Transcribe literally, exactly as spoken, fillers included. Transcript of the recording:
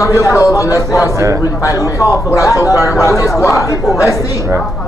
Your clothes and let's go and see if we really fight a man. Without your burner, without your squad. Let's see. Right.